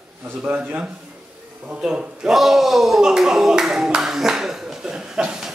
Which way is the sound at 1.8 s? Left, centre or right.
Centre.